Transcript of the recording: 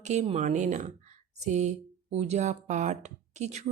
মানে না, সে পূজা পাঠ কিছু।